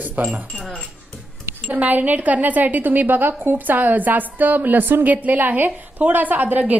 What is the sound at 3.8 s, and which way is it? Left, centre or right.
A woman's voice, right.